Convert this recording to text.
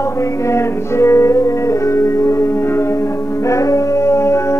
We can share.